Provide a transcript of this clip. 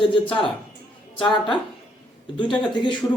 যে চারাটা 2 টাকা থেকে শুরু।